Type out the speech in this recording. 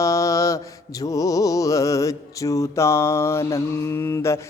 Jho Achyutananda.